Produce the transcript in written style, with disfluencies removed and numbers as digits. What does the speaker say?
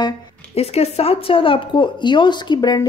है। इसके साथ साथ आपको EOS की ब्रांडिंग।